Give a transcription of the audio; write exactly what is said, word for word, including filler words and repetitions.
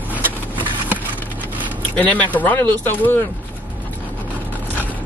And that macaroni looks so good.